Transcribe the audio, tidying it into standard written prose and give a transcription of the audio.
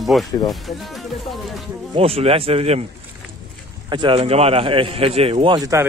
Boșilor. Moșule, hai să vedem. Aici, lângă Marea Egee. Wow, ce tare.